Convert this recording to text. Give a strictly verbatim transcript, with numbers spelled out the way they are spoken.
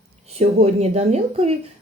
Сьогодні Данилкові.